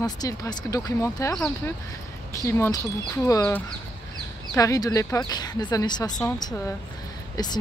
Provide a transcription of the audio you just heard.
Un style presque documentaire un peu, qui montre beaucoup Paris de l'époque, des années 60. Et c'est